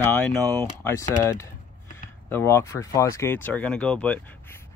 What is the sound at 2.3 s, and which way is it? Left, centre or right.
Speech, centre.